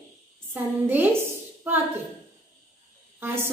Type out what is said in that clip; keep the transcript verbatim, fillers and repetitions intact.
സന്ദേശ് വാക്യം.